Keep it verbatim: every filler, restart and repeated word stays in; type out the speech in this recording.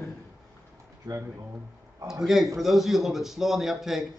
Driving home. Okay, for those of you a little bit slow on the uptake,